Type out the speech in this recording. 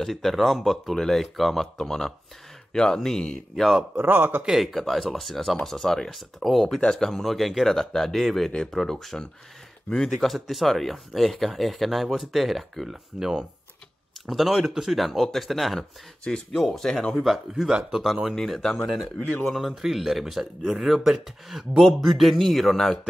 Ja sitten Rambot tuli leikkaamattomana. Ja niin, ja Raaka keikka taisi olla siinä samassa sarjassa. Että oo, pitäisiköhän mun oikein kerätä tää DVD Production myyntikasettisarja. Ehkä näin voisi tehdä kyllä, joo. Mutta Noiduttu sydän, ootteko te nähnyt? Siis joo, sehän on hyvä tämmönen yliluonnollinen thrilleri, missä Robert Bobby De Niro näyttelee.